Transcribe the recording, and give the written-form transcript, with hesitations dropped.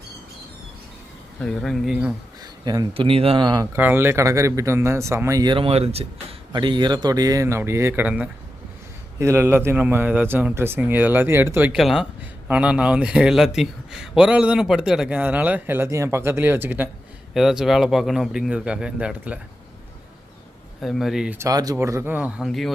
இறங்கியும் என் துணி தான். நான் காலையிலே கடற்கரை போயிட்டு வந்தேன். செம ஈரமாக இருந்துச்சு. அப்படியே ஈரத்தோடையே நான் அப்படியே கிடந்தேன். இதில் எல்லாத்தையும் நம்ம ஏதாச்சும் ட்ரெஸ்ஸிங் இது எல்லாத்தையும் எடுத்து வைக்கலாம். ஆனால் நான் வந்து எல்லாத்தையும் ஒரு ஆள் தானே படுத்து கிடக்கேன். அதனால் எல்லாத்தையும் என் பக்கத்துலேயே வச்சுக்கிட்டேன், ஏதாச்சும் வேலை பார்க்கணும் அப்படிங்கிறதுக்காக இந்த இடத்துல. அதே மாதிரி சார்ஜ் போடுறதுக்கும் அங்கேயும்.